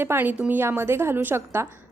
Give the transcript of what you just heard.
पाणी तुम्ही यामध्ये घालू शकता.